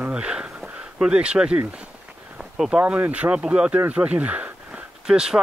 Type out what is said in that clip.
Like, what are they expecting? Obama and Trump will go out there and fucking fist fight?